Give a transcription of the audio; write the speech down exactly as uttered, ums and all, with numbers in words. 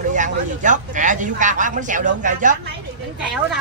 Đi ăn đi gì chớp. Kìa chị Yuka hỏi ăn bánh xèo được không kìa chớp. Bánh xèo.